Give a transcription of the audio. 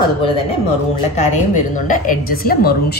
അതുപോലെ തന്നെ മെറൂണിലെ കരയും വരുന്നുണ്ട്. എഡ്ജസിൽ മെറൂൺ.